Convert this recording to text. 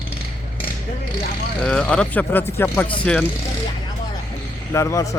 Arapça pratik yapmak isteyenler varsa.